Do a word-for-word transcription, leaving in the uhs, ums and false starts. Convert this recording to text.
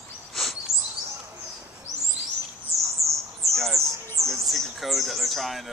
Guys, there's a secret code that they're trying to.